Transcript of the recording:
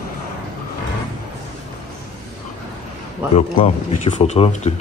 Yok lan, iki fotoğraf diyor.